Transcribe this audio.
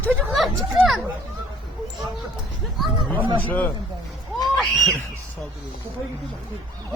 Çocuklar çıkın. Büyükmüş ha.